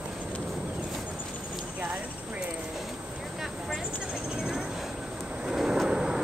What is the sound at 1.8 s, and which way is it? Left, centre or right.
Clip-clop, right.